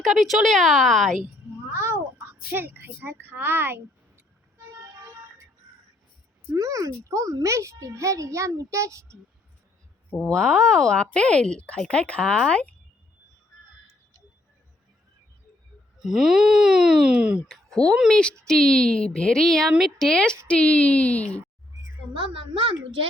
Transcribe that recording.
খাবি চলে আয়। ওয়াও, আপেল খাই খাই খাই। খুব মিষ্টি, very yummy tasty. Wow, apple খাই খাই খাই। খুব মিষ্টি, very yummy tasty. মাম্মা মাম্মা, মুঝে।